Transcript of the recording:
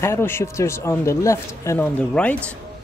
Paddle shifters on the left and on the right.